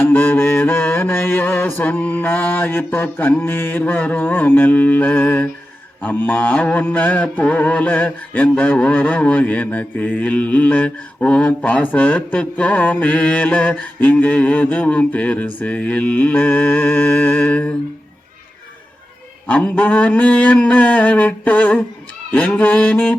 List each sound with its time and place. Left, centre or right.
0.0 s mantra: left
19.5 s a sound: centre
22.3 s mantra: centre